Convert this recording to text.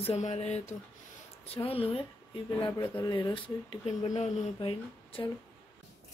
અમારે તો જવાનું હે, એ પહેલાં આપણે કરી લઈએ રસોઈ, ટિફિન બનાવવાનું હોય ભાઈનું. ચાલો.